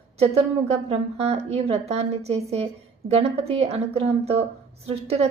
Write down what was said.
చతుర్ముఖ బ్రహ్మ ఈ వ్రతాన్ని చేసే గణపతి అనుగ్రహంతో సృష్టి.